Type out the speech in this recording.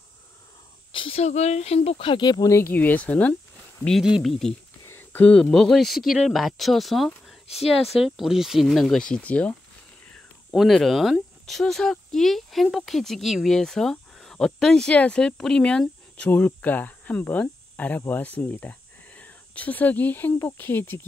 추석을 행복하게 보내기 위해서는 미리미리 그 먹을 시기를 맞춰서 씨앗을 뿌릴 수 있는 것이지요. 오늘은 추석이 행복해지기 위해서 어떤 씨앗을 뿌리면 좋을까 한번 알아보았습니다. 추석이 행복해지기